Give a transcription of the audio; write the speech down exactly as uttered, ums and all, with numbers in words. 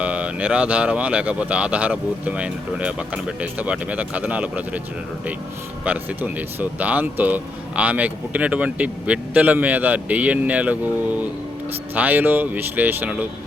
నిరాధారమా లేకపోతే ఆధారభూతమైనటువంటి పక్కన పెట్టేస్తే వాటి మీద కథనాలు ప్రచురించినటువంటి పరిస్థితి ఉంది. సో దాంతో ఆమెకు పుట్టినటువంటి బిడ్డల మీద డిఎన్ఏలకు స్థాయిలో విశ్లేషణలు.